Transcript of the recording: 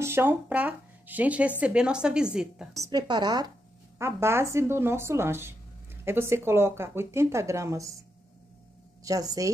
Lanchão pra gente receber nossa visita. Vamos preparar a base do nosso lanche. Aí você coloca 80 gramas de azeite.